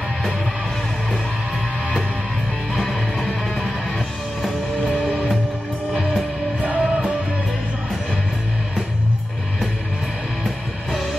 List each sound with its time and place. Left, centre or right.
2.7 s music: centre
6.6 s music: right
10.4 s music: centre